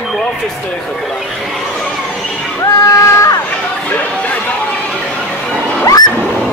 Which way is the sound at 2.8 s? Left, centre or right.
Left.